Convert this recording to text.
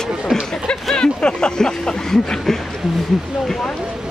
No one.